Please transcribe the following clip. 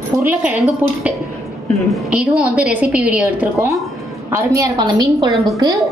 உருளைக்கிழங்கு புட்டு, இதுவும் வந்து ரெசிபி வீடியோ எடுத்திருக்கோம். அருமையாக இருக்கும். அந்த மீன் குழம்புக்கு.